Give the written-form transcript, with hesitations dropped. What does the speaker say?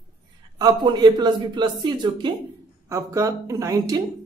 Upon a plus b plus c, जो कि आपका 19।